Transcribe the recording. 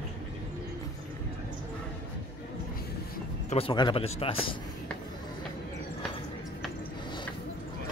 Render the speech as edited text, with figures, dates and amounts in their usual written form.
Ito mas maganda pa dito sa taas.